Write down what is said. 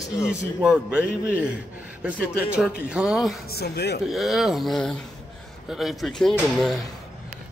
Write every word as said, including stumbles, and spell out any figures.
Easy work, baby. Let's get that turkey, huh? Someday. Yeah, man. That ain't for Kingdom, man.